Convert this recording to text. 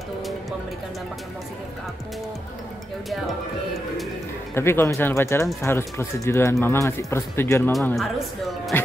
Itu memberikan dampak yang positif ke aku, ya udah oke gitu. Tapi kalau misalnya pacaran harus persetujuan mama nggak sih? Persetujuan mama nggak sih? Harus dong.